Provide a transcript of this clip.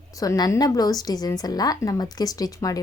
So ನನ್ನ blouse designs ಎಲ್ಲ ನಮ್ಮ ಅತ್ತಿಗೆ ಸ್ಟಿಚ್ ಮಾಡಿ.